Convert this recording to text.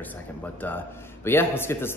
A second, but yeah, let's get this.